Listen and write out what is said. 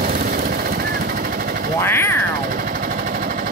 Wow.